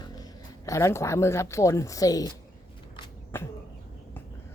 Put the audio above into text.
แล้วด้านขวามือครับโซน C